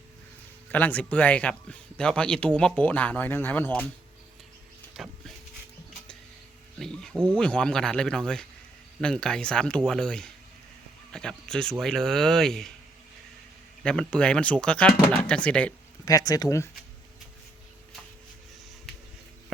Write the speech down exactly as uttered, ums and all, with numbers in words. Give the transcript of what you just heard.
กำลังสิเปื่อยครับเดี๋ยวผักอีตูมาโปะหนาหน่อยนึงให้มันหอม ครับ นี่อุ้ยหอมขนาดเลยพี่น้องเลย นึ่งไก่สามตัวเลย นะครับสวยๆเลย แล้วมันเปื่อยมันสุกคักๆหมดละจังสิได้แพ็คใส่ถุง